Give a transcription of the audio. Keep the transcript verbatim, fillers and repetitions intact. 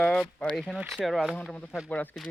এখানে হচ্ছে আরো আধা ঘন্টার মতো থাকবো। আর আজকে যে।